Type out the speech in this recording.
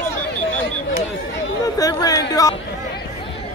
Let that rain do.